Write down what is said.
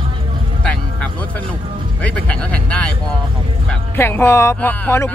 แต่งขับรถสนุกเฮ้ยไปแข่งก็แข่งได้พอของแบบ แข่งพอหนุก